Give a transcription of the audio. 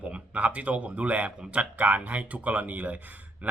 ผมนะครับที่ตัวผมดูแลผมจัดการให้ทุกกรณีเลย